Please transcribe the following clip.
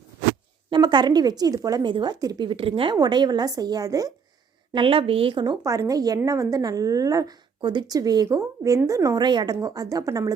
நம்ம கரண்டி வச்சு இது போல் மெதுவாக திருப்பி விட்டுருங்க. உடையவெல்லாம் செய்யாது, நல்லா வேகணும். பாருங்கள், எண்ணெய் வந்து நல்லா கொதித்து வேகும், வெந்து நுரை அடங்கும். அது அப்போ நம்மளுக்கு.